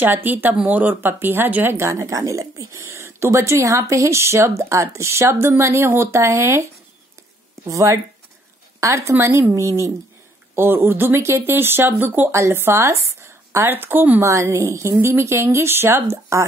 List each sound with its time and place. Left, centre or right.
0.0 s speech: right
7.6 s a woman's voice: right
12.3 s speech: right
14.2 s speech: right